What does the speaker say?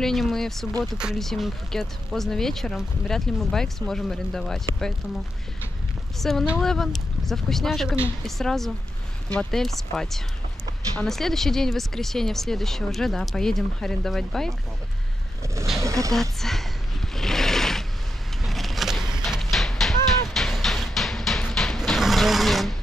Сожалению, мы в субботу прилетим на Пхукет поздно вечером. Вряд ли мы байк сможем арендовать, поэтому в 7-Eleven за вкусняшками и сразу в отель спать. А на следующий день, в воскресенье, в следующий уже, да, поедем арендовать байк и кататься. Блин.